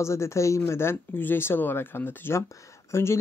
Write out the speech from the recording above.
Fazla detaya inmeden yüzeysel olarak anlatacağım. Öncelikle